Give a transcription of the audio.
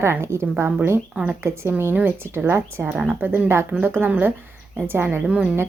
ഇരുമ്പാമ്പുളി ഉണക്കച്ചെമ്മീനും വെച്ചിട്ടുള്ള അച്ചാറാണ്. അപ്പോൾ ഇത് ഉണ്ടാക്കുന്നതൊക്കെ നമ്മൾ ചാനൽ മുന്നേ